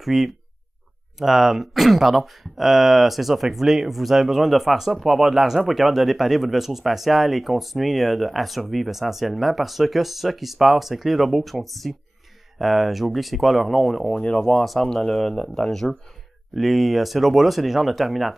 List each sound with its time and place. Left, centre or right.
0.0 s speech: centre
14.9 s speech: centre
16.5 s speech: centre